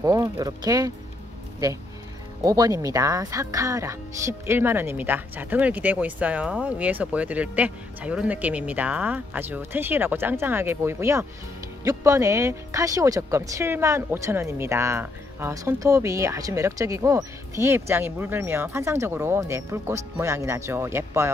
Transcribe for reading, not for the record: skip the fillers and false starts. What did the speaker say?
요렇게 네, 5번입니다. 사카라 11만원입니다. 자, 등을 기대고 있어요. 위에서 보여드릴 때 자, 요런 느낌입니다. 아주 튼실하고 짱짱하게 보이고요. 6번에 카시오 적금 75,000원입니다. 아, 손톱이 아주 매력적이고 뒤에 입장이 물들면 환상적으로 네, 불꽃 모양이 나죠. 예뻐요.